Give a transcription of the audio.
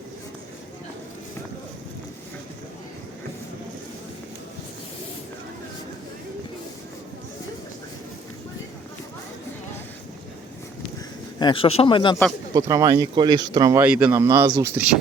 Якщо що, ми йдемо так по трамвайній колії, що трамвай йде нам на зустріч.